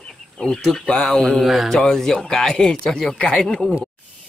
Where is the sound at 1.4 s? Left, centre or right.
Centre.